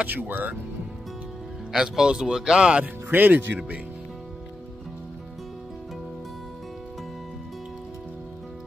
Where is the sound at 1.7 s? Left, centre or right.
Centre; by 3.7 s right.